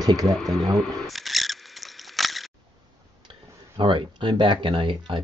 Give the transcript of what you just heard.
Take that thing out. All right, I'm back, and I